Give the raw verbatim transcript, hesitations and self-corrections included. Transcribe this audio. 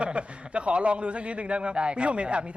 จะขอลองดูสักนิดหนึ่งได้ไหมครับ ได้ครับ พี่ผมเห็นแอบมี